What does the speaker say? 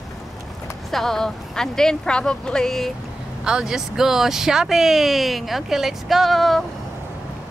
So, and then probably I'll just go shopping. Okay, let's go.